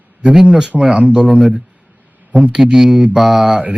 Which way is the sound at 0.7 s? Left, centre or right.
Centre.